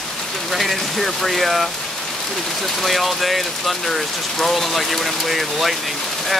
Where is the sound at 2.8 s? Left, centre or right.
Centre.